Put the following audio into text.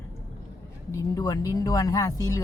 ดินด่วนดินด่วนค่ะ สีเหลือง